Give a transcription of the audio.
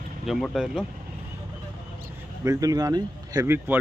Jumbo టైర్లు, బెల్టులు కానీ హెవీ క్వాలిటీ.